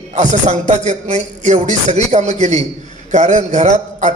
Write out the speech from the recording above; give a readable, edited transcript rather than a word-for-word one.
असं सांगताच येत नाही, एवढी सगळी कामं केली. कारण घरात.